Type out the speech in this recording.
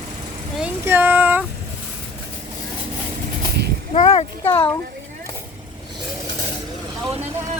Thank you. Mark, ikaw. Nauna na.